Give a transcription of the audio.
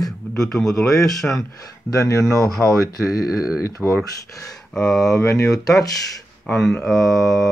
Due to modulation, then you know how it works. When you touch on